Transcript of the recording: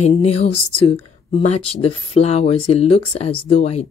Nails to match the flowers. It looks as though I